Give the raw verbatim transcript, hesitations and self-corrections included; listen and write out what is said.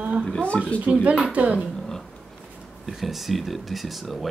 You can see the How much you drink? Very little only. Uh, you can see that this is a white.